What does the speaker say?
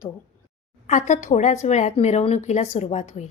आता थोड्याच वेळात मिरवणुकीला सुरुवात होईल.